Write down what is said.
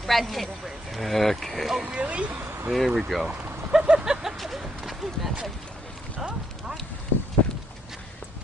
Brad Pitt. Okay. Oh, really? Here we go. That's like, oh, hi.